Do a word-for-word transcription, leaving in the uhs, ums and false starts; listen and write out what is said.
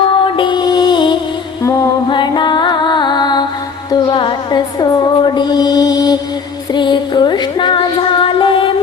गोडी, मोहना तू वाट सोडी. श्रीकृष्णा झाले.